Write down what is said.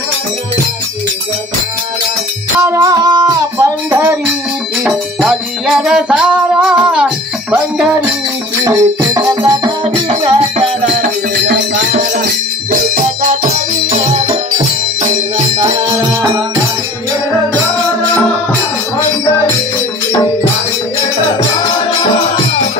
पंढरीची झाली सारा, पंढरीची.